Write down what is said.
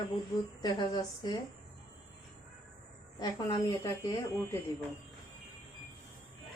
বুদবুদ দেখা যাচ্ছে। এখন আমি এটাকে উল্টে দিব।